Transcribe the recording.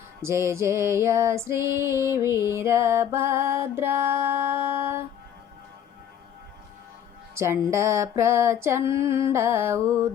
Jaya Jaya Shri Veerabhadra. Chanda Prachanda.